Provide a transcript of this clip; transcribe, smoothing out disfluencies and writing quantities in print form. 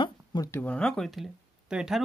ମୃତ୍ୟୁବରଣ କରିଥିଲେ। ତ ଏଠାରୁ।